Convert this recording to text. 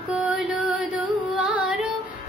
সকল দুয়ার।